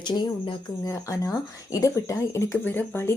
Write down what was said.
பிரச்சனையை உண்டாக்குங்க. ஆனால் இதை விட்டால் எனக்கு வேற வழி.